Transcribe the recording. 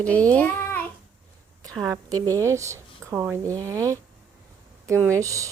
Kalpli bir kolye. Gümüş.